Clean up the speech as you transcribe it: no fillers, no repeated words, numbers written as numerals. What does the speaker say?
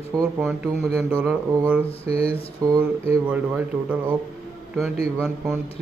$4.2 million overseas for a worldwide total of 21.3.